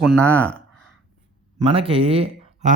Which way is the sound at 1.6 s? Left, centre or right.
Centre.